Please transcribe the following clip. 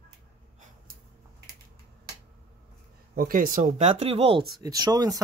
Okay, so battery volts, it's showing